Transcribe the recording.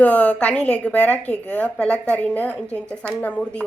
ಕನಿಲೆಗ್ ಬೆರಕೆಗ್ ಪೆಲತ್ತರಿನ್ ಇಂಚ ಇಂಚ ಸಣ್ಣ ಮುರ್ದಿ.